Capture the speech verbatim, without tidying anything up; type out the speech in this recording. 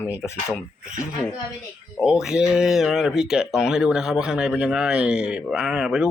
มีตัวสีส้มตัวสีชมพู โอเคมาเดี๋ยวพี่แกะกล่องให้ดูนะครับ ว่าข้างในเป็นยังไง อ่าไปดู